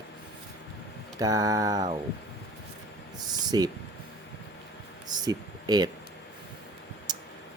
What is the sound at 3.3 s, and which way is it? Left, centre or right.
Speech, centre.